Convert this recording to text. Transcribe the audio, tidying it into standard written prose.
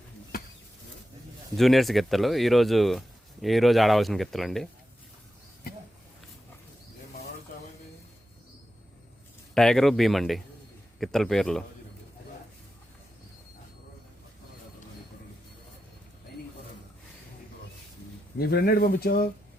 Juniors గిత్తలు ఈరోజు ఆడవలసిన గిత్తలు అండి. టైగరు భీమ్ అండి గిత్తల పేర్లు. మీ ఫ్రెండ్ ఎటు పంపించావు?